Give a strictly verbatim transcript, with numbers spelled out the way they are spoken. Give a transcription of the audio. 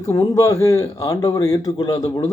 முன்பாக ஆண்டவரை ஏற்றுக்கொள்ளாத பொழுது.